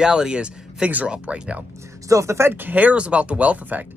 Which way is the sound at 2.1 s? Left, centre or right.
Right.